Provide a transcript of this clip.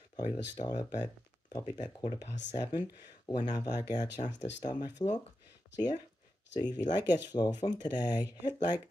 Probably will start up at probably about 7:15 whenever I get a chance to start my vlog. So yeah, so if you like this vlog from today, hit like.